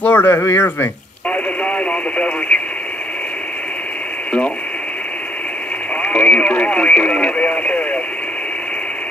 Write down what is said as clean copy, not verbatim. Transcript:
Florida, who hears me? 5 and 9 on the beverage. No. 11-3. Ontario.